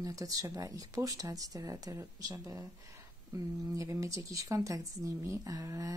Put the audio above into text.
No to trzeba ich puszczać tyle, żeby, nie wiem, mieć jakiś kontakt z nimi, ale.